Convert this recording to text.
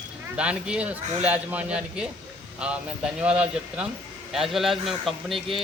దానికి స్కూల్ యాజమాన్యానికి మేము ధన్యవాదాలు చెప్తున్నాం. As well as మేము కంపెనీకి.